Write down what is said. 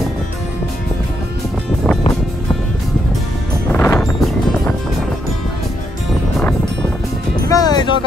今の映像。